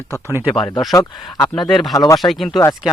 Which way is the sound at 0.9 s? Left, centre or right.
Left.